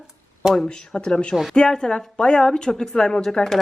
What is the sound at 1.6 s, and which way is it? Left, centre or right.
Speech, centre.